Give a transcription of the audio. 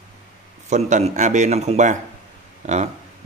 Phân tần AB503. Đó.